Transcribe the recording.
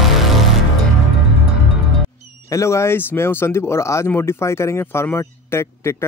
Hello guys, मैं हूं संदीप और आज मॉडिफाई करेंगे फार्मट्रेक ट्रैक्टर।